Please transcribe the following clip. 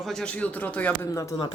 Chociaż jutro to ja bym na to na